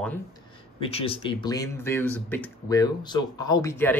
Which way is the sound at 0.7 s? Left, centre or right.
Centre.